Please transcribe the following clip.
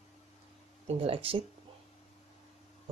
Tinggal exit.